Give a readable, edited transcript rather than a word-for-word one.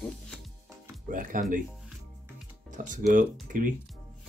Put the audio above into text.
Oops. Rare candy. Tatsugiri.